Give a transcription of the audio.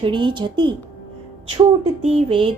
જતી છૂટતી.